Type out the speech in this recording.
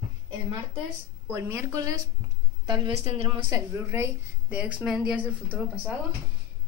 El martes o el miércoles tal vez tendremos el Blu-ray de X-Men Días del Futuro Pasado.